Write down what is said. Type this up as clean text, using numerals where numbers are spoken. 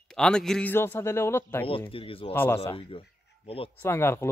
Аны киргизип алса деле болот да. Болот, киргизип алса да үйгө болот. Шланг аркылуу.